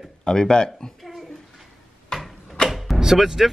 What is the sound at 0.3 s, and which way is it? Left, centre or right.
Speech, centre.